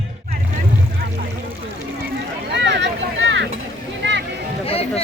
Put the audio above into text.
जबरदस्त.